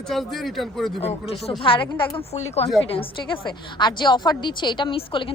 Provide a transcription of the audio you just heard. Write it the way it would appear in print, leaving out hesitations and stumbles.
Charge দিয়ে return করে দিবেন, কোনো সমস্যা সো ভাইরা কিন্তু একদম ফুললি কনফিডেন্স, ঠিক আছে? আর যে অফার দিচ্ছে এটা মিস করলে কিন্তু।